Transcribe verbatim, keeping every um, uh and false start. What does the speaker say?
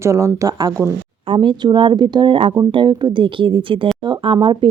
জ্বলন্ত আগুন। আমি চুলার ভিতরের আগুনটাও একটু দেখিয়ে দিচ্ছি। দেখো আমার।